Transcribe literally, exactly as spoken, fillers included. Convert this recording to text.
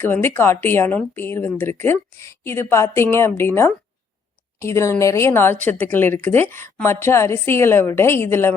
வந்து காட்டு யானம்னு பேர் வந்திருக்கு. இது பார்த்தீங்க அப்படின்னா இதில் நிறைய நார்ச்சத்துக்கள் இருக்குது. மற்ற அரிசிகளை விட இதில்.